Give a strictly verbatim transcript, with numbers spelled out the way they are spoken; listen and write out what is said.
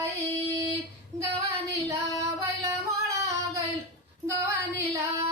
आई, गवानीला बैल मोळा गैल गवानीला.